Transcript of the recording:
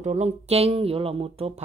rau Looj Ceeb, yuav los mus rau Phav